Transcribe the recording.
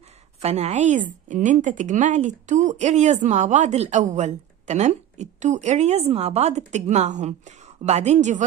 فأنا عايز ان انت تجمع لي ال two areas مع بعض الأول، تمام؟ ال two areas مع بعض بتجمعهم وبعدين divide.